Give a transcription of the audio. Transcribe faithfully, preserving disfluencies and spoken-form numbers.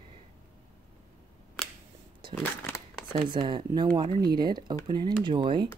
So this says, uh, no water needed, open and enjoy.